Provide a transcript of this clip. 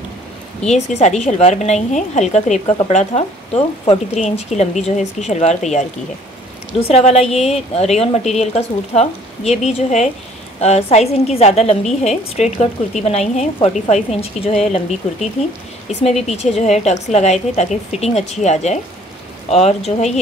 ये इसकी सादी शलवार बनाई है, हल्का क्रेप का कपड़ा था तो 43 इंच की लंबी जो है इसकी शलवार तैयार की है। दूसरा वाला ये रेयन मटेरियल का सूट था, ये भी जो है साइज़ इनकी ज़्यादा लंबी है, स्ट्रेट कट कुर्ती बनाई है, 45 इंच की जो है लंबी कुर्ती थी। इसमें भी पीछे जो है टक्स लगाए थे ताकि फ़िटिंग अच्छी आ जाए। और जो है ये।